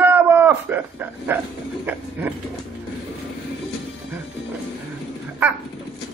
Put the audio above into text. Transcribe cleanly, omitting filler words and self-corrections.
Грабов!